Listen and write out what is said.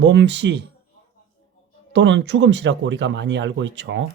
몸시 또는 주검시라고 우리가 많이 알고 있죠.